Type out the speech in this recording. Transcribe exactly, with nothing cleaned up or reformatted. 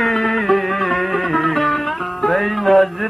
Benazir.